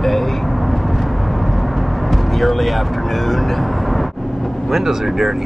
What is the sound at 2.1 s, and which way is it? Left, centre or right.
Speech, centre.